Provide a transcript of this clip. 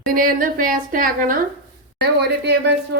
ഇതിനെ ഒന്ന് പേസ്റ്റ് ആക്കണം. 1 ടേബിൾ സ്പൂൺ.